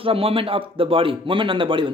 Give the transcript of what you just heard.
र moment of the body, moment on the body।